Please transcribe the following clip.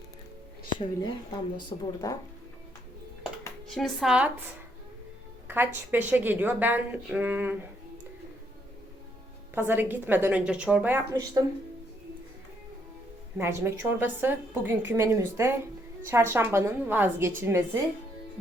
Şöyle damlası burada. Şimdi saat kaç? 5'e geliyor. Ben pazara gitmeden önce çorba yapmıştım. Mercimek çorbası. Bugünkü menümüzde çarşambanın vazgeçilmezi.